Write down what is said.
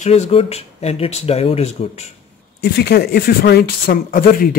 Is good and its diode is good. If you find some other reading.